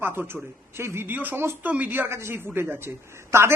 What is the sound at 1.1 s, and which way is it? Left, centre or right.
A man's voice, right.